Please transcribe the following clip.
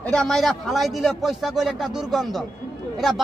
এটা মাইরা ফালাই দিলে পয়সা গেলে একটা দুর্গন্ধ। এটা।